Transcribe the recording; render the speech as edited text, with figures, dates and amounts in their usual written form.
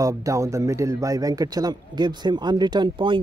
Up down the middle by Venkatchalam gives him unreturned point.